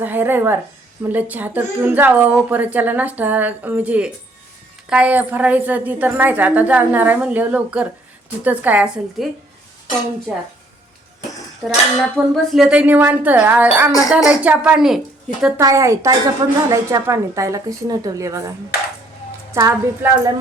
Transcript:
आहे रविवार, म्हणलं चहा तर पिऊन जावं हो, परत त्याला नाश्ता म्हणजे काय फराळीचं ती तर नाहीच. आता जाणार आहे म्हणल्यावर लवकर तिथंच काय असेल ते पाहून चार. तर अण्णा पण बसले तर निवांत. अण्णा झालाय चहा पाणी. इथं ताई आहे, ताईचा पण झालाय चहा पाणी. ताईला कशी नटवली बघा, चहा बीप लावलाय.